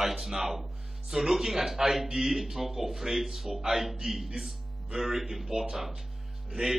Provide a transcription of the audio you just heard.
Right now. So looking at ID, talk of rates for ID, this very important. Rate.